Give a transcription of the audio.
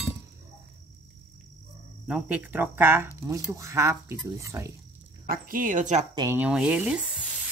Não ter que trocar muito rápido isso aí. Aqui eu já tenho eles.